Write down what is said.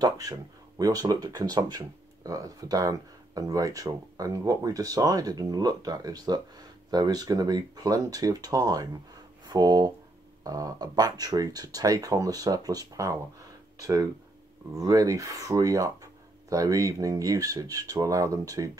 Production, we also looked at consumption for Dan and Rachel, and what we decided and looked at is that there is going to be plenty of time for a battery to take on the surplus power to really free up their evening usage to allow them to